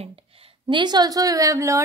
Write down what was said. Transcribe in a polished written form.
This also you have learned.